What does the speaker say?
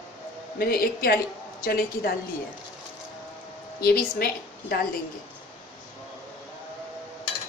मैंने एक प्याली चने की दाल ली है, ये भी इसमें डाल देंगे।